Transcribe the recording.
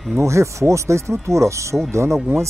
No reforço da estrutura, ó, soldando algumas